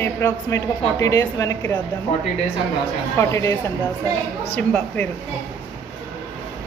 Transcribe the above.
అప్రాక్సిమేట్గా 40 డేస్ వెనక్కి రాద్దాము. 40 డేస్ అని రాశాను. 40 డేస్ అని రాశారు. సింబా పేరు.